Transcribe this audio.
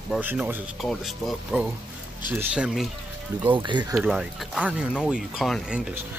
Bro, she knows it's cold as fuck, bro. She just sent me to go get her, like, I don't even know what you call it in English.